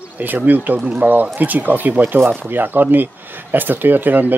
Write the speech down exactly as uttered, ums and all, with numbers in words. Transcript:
És a mi utódunk meg a kicsik, akik majd tovább fogják adni ezt a történelmet.